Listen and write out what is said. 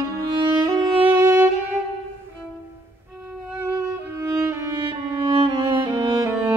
(no speech)